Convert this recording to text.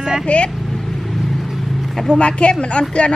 ໃສ່ເຜັດ ຄັນຜູ້ມັກເຄັມມັນອ່ອນເກືອໜ